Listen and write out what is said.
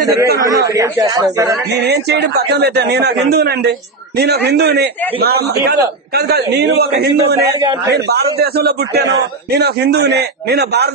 నేనేం చేయడం పక్కన పెట్టాను. నేను ఒక హిందువునండి, నేను ఒక హిందువుని. కాదు కాదు, నేను ఒక హిందువుని. నేను భారతదేశంలో పుట్టాను. నేను ఒక హిందువుని. నేను భారత.